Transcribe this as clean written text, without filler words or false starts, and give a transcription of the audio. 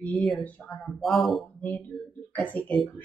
Sur un endroit où vous venez de vous casser quelque